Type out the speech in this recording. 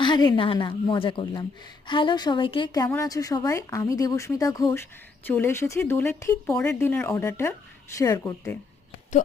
আরে না না, মজা করলাম। হ্যালো সবাইকে, কেমন আছো সবাই? আমি দেবস্মিতা ঘোষ, চলে এসেছি দোলের ঠিক পরের দিনের অর্ডারটা শেয়ার করতে। তো।